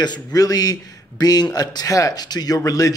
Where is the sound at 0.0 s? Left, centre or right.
Left.